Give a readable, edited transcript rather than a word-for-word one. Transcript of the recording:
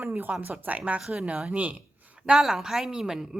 มันมีความสดใสมากขึ้นเนอะนี่ ด้านหลังไพ่มีเหมือน